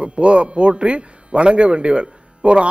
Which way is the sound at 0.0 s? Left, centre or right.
Right.